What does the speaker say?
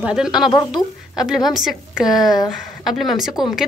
وبعدين أنا برضو قبل ما امسكهم كده.